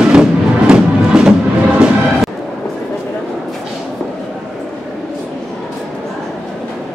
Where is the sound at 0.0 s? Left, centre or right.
Centre.